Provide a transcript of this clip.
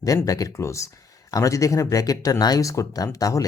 Then bracket close. আমরা যদি এখানে ব্র্যাকেটটা না ইউজ করতাম, তাহলে